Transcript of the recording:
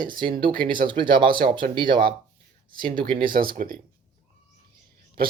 સિંધુ ખીણની સંસ્કૃતિ. જવાબ આવશે ઓપ્શન ડી જવાબ, સિંધુ ખીણની સંસ્કૃતિ.